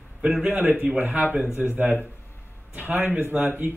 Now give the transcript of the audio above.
But in reality, what happens is that time is not equal.